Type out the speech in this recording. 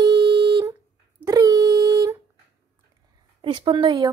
Drin. Rispondo io.